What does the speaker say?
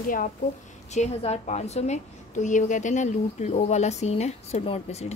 आपको 6500 में। तो ये वो कहते हैं ना लूट लो वाला सीन है, so don't miss it.